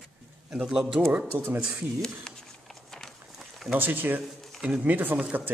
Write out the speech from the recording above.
En dat loopt door tot en met 4. En dan zit je in het midden van het katern.